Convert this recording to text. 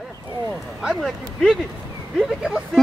Porra. Ai, moleque, vive! Vive que é você!